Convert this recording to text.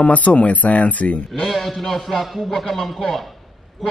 Masomo ya sayansi. Leo tunao furaha kubwa kama mkoa.